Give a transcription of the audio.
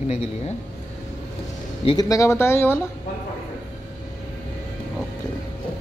के लिए। ये कितने का बताया ये वाला? ओके।